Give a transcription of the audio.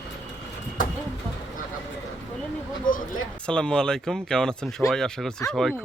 আসসালামু আলাইকুম, কেমন আছেন সবাই? আশা করছি সবাই।